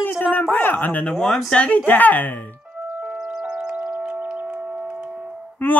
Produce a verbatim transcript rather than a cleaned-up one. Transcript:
Needs an umbrella on a warm sunny day?